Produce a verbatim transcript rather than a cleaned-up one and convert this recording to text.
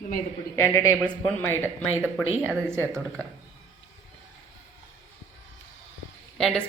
മൈദപ്പൊടി. രണ്ട് table spoon മൈദ മൈദപ്പൊടി അത് ചേർത്ത് കൊടുക്കുക. രണ്ട്.